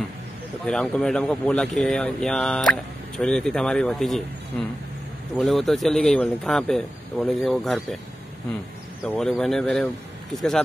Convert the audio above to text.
तो फिर हमको मैडम को बोला कि यहाँ छोरी रहती थी हमारी भतीजी, तो बोले वो तो चली गई। बोले कहाँ पे? तो बोले कि वो घर पे। तो बोले मैंने मेरे किसके साथ?